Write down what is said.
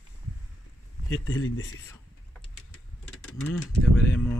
Este es el indeciso. Ya veremos.